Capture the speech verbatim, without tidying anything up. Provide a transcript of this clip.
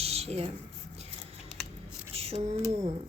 Ще. Чому?